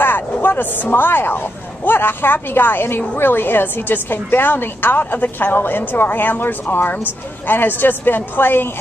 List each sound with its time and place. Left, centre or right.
0.0 s a woman's voice: left